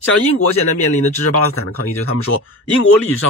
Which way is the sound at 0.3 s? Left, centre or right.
Left.